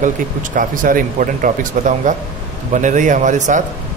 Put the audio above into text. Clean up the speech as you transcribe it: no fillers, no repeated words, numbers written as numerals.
के कुछ काफ़ी सारे इंपॉर्टेंट टॉपिक्स बताऊंगा, तो बने रहिए हमारे साथ।